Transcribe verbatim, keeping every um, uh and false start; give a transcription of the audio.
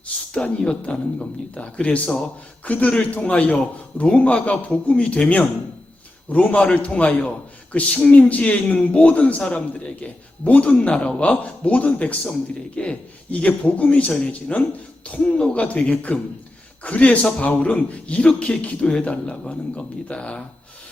수단이었다는 겁니다. 그래서 그들을 통하여 로마가 복음이 되면 로마를 통하여 그 식민지에 있는 모든 사람들에게, 모든 나라와 모든 백성들에게 이게 복음이 전해지는 통로가 되게끔, 그래서 바울은 이렇게 기도해 달라고 하는 겁니다.